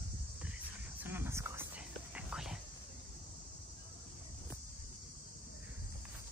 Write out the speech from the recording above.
Dove sono? Sono nascoste, eccole.